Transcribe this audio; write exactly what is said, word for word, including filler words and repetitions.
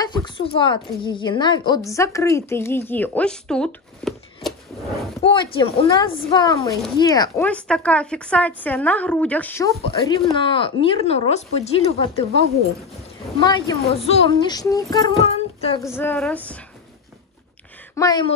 Зафіксувати її, от закрити її ось тут. Потім у нас з вами є ось така фіксація на грудях, щоб рівномірно розподілювати вагу. Маємо зовнішній карман. Так, зараз. Маємо